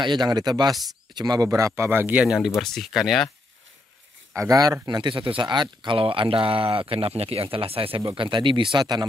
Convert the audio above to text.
Ya, jangan ditebas, cuma beberapa bagian yang dibersihkan ya, agar nanti suatu saat kalau Anda kena penyakit yang telah saya sebutkan tadi bisa tanam.